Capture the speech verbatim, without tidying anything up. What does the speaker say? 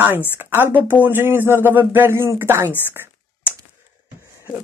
Albo połączenie międzynarodowe Berlin-Gdańsk.